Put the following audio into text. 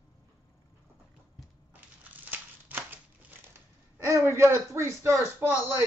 And we've got a 3-star spotlight.